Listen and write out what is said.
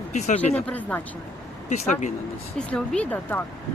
Ще не Після обіду. призначили. Так? Після обіду десь. Після обіду, так.